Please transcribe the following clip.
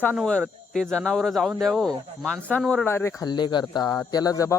माणसांवर, ते जनावर जाऊन द्या हो, माणसांवर डायरेक्ट हल्ले करतात, त्याला जबाब.